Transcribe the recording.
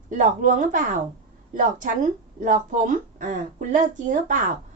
หลอกลวงหรือเปล่า หลอกฉัน หลอกผมคุณเลิกจริงหรือเปล่า